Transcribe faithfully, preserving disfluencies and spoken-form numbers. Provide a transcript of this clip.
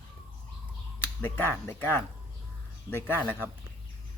ได้ก้านได้ก้าน ได้ก้านแล้วครับ